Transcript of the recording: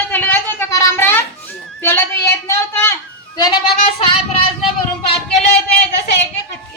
चला जात होता का रामराम? त्याला ते येत नव्हता. त्याने बघा सात राजना भरून पाप केले होते. जसं एक एक.